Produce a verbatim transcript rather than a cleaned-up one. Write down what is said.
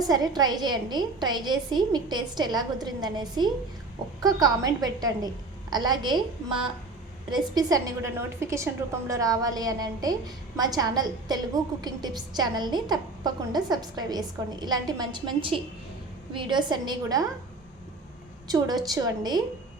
సరే ట్రై చేయండి. ట్రై చేసి మీకు టేస్ట్ ఎలా కుదిరిందనేసి ఒక్క కామెంట్ పెట్టండి. అలాగే మా రెసిపీస్ అన్నీ కూడా నోటిఫికేషన్ రూపంలో రావాలి అని అంటే మా channel Telugu cooking tips ఛానల్ని తప్పకుండా సబ్స్క్రైబ్ చేసుకోండి. ఇలాంటి మంచి మంచి వీడియోస్ అన్నీ కూడా చూడొచ్చు అండి.